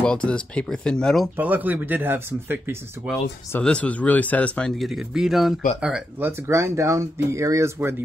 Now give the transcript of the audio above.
Weld to this paper thin metal. But luckily we did have some thick pieces to weld, so this was really satisfying to get a good bead on. But all right, let's grind down the areas where the